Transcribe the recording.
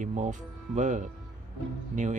Remover New.